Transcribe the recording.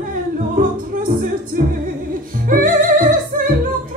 L'autre se tait, et c'est l'autre.